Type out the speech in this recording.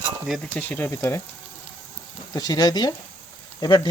দিয়ে দিচ্ছি শিরার ভিতরে। তো শিরায় দিয়ে এবার।